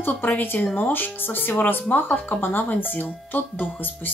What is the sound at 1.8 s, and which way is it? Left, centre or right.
Speech, left.